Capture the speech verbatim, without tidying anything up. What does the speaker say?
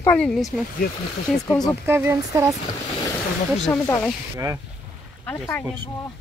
Paliliśmy chińską zupkę, więc teraz ruszamy dalej. Ale fajnie było.